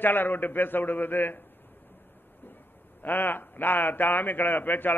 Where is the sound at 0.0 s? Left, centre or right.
Left.